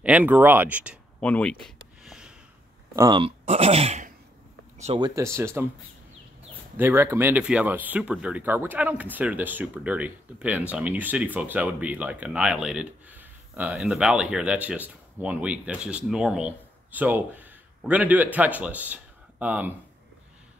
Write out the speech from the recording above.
And garaged 1 week. So with this system, they recommend if you have a super dirty car, which I don't consider this super dirty. Depends. I mean, you city folks, that would be like annihilated. In the valley here, that's just 1 week. That's just normal. So we're going to do it touchless.